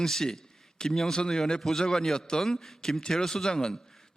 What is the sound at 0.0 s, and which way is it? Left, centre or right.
A man's voice, centre.